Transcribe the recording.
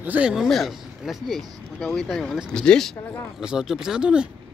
Kasi mamaya. Alas 10. Makauwi tayo. Alas Alas 10? Alas 8 pasado na eh.